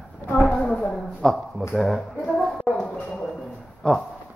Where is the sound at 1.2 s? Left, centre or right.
Centre.